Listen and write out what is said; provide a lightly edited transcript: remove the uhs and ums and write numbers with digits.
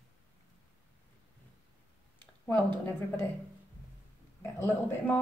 Well done, everybody. Get a little bit more.